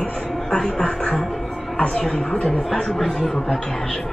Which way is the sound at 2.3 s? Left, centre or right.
Left.